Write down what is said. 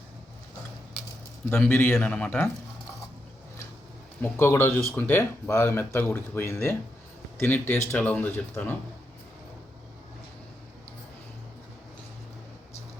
దమ్ బిర్యానీ అనమాట. ముక్క కూడా చూసుకుంటే బాగా మెత్తగా ఉడికిపోయింది. తిని టేస్ట్ ఎలా ఉందో చెప్తాను.